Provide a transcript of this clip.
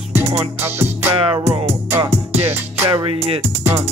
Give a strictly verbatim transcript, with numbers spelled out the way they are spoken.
One out the Pharaoh, uh, yeah, chariot, uh.